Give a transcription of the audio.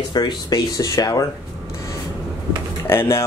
Very spacious shower. And now